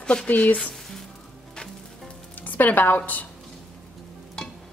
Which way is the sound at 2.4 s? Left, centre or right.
Left.